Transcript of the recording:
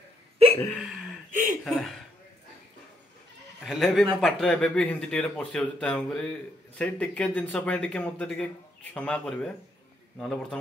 ହେଲେ ବି ମୋ ପାଟିରେ ଏବେ ବି ହିନ୍ଦୀ ଟିକେ ପଶି ଯାଉଛି, ତେଣୁକରି ସେଇ ଟିକେ ଜିନିଷ ପାଇଁ ଟିକେ ମୋତେ ଟିକେ କ୍ଷମା କରିବେ, ନହେଲେ ବର୍ତ୍ତମାନ।